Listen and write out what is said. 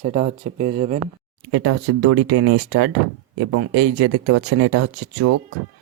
সেটা হচ্ছে পেয়ে যাবেন। এটা হচ্ছে দড়ি টেনে স্টার্ট। এবং এই যে দেখতে পাচ্ছেন এটা হচ্ছে চোখ।